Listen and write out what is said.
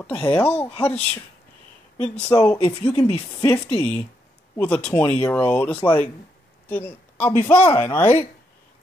What the hell? How did she... So if you can be 50 with a 20-year-old, it's like, then I'll be fine, right?